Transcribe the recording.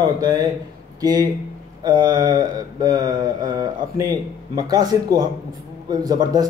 होता है कि अपने मकासिद को ज़बरदस्त।